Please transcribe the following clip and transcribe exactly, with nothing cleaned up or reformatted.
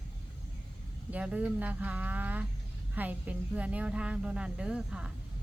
อย่าลืมนะคะ ให้เป็นเพื่อแนวทางเท่านั้นเด้อค่ะ